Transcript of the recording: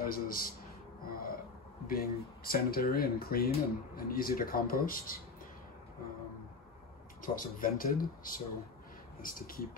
Being sanitary and clean and easy to compost. It's also vented, so as to keep